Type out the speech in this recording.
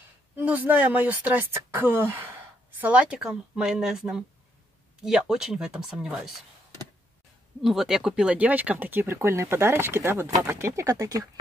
Но зная мою страсть к салатикам майонезным, я очень в этом сомневаюсь. Ну вот, я купила девочкам такие прикольные подарочки, да, вот два пакетика таких.